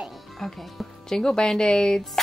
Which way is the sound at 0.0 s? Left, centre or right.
Centre.